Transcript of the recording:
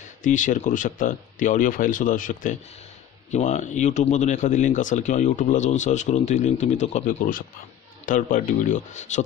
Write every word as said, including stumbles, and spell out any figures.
ती शेअर करू शकता. ती ऑडिओ फाईलसुद्धा असू शकते किंवा यूट्यूबमधून एखादी लिंक असेल किंवा यूट्यूबला जाऊन सर्च करून ती लिंक तुम्ही तो कॉपी करू शकता. Third party video.